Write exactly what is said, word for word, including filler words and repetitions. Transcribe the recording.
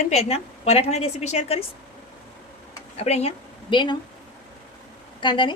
પ્યાજના પરાઠાની recipe share કરીશ. આપણે અહીંયા બે નંગ કાંદાને.